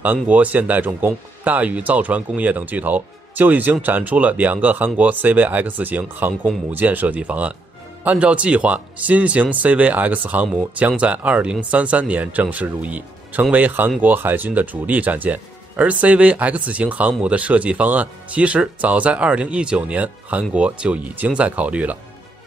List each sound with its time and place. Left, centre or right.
0.0 s speech: centre